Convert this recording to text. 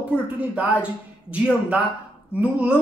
Oportunidade de andar no